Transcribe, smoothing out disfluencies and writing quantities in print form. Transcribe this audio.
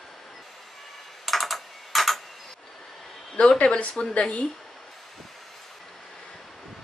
2 tablespoon दही।